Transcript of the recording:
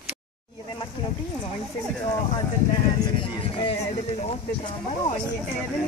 Re Martino I, in seguito a delle lotte tra baroni, e venne